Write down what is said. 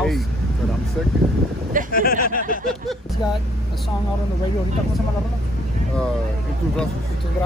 Hey, but I'm second. He's got a song out on the radio ahorita. ¿Cómo se llama la rola? En tus brazos. En tus.